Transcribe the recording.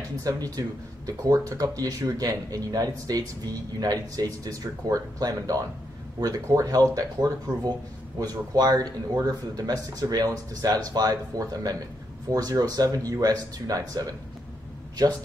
1972, the court took up the issue again in United States v. United States District Court Plamondon, where the court held that court approval was required in order for the domestic surveillance to satisfy the Fourth Amendment, 407 U.S. 297. Just